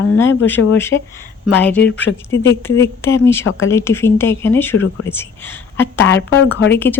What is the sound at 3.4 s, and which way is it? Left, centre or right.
Speech, left.